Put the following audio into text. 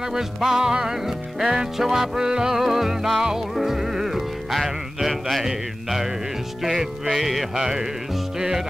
I was born into a blue knoll, and then they nursed it, rehearsed it.